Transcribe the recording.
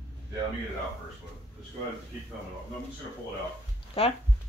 Yeah, let me get it out first, but just go ahead and keep filming. I'm just gonna pull it out. Okay.